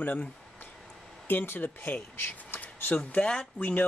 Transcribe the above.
Into the page. So that we know.